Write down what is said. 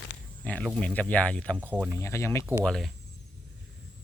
เนี่ยลูกเหม็นกับยาอยู่ตามโคนอย่างเงี้ยเขายังไม่กลัวเลย